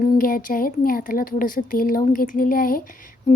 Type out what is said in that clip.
घ्यायचे आहेत. मी हाताला थोडंसं तेल लावून घेतलेले आहे.